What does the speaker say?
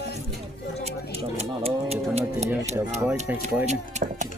Ces qhov no ces yog cov koib tais koib na.